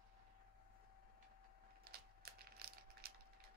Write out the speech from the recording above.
(no speech)